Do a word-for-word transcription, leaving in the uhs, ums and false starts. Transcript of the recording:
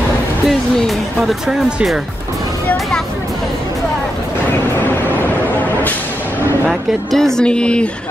Disney. Oh, the tram's here. Back at Disney.